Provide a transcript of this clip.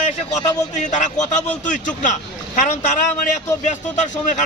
এসে কথা বলতেছি, তারা কথা বলতে ইচ্ছুক না, কারণ তারা মানে এত ব্যস্ততার সময়।